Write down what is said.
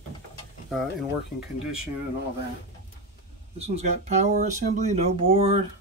In working condition and all that. This one's got power assembly, no board.